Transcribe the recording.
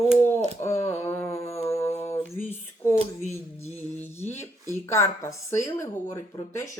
Про військові дії, і карта сили говорить про те, що